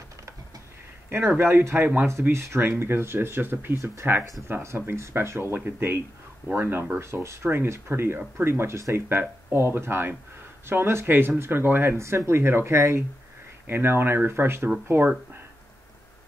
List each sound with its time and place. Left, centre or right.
1.1 s speech: right
12.0 s speech: right